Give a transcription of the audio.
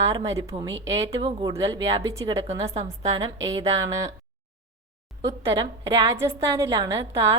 താർ മരുഭൂമി ഏറ്റവും കൂടുതൽ വ്യാപിച്ചു കിടക്കുന്ന സംസ്ഥാനം ഏതാണ്? ഉത്തരം രാജസ്ഥാനിലാണ് താർ.